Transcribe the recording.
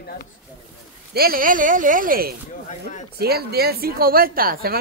Dele, dele, dele, dele. Sigue, dele 5 vueltas. Se van.